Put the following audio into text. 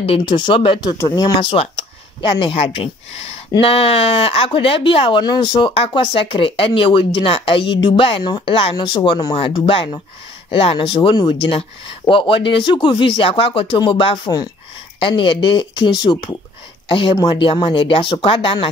De ntosoɔ bɛtoto nneɛma so a, yɛ na ɛha adwen. Na akwadaa bi a ɔno nso akɔ sɛkere, ɛneɛ wɔgyina ayi Dubai no line no so hɔnom a, Dubai no line no so hɔ na wɔgyina. Wɔde ne sukuu fees akɔtɔ mobile phone, ɛne yɛde king soap ɛhɛ mu ade ama no, yɛde asokwa dan na.